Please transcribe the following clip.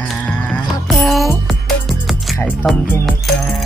โอเค ไข่ต้มใช่ไหมคะ